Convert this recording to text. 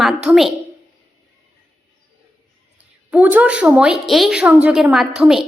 মাধ্যমে পুজোর সময় এই সংযোগের মাধ্যমে।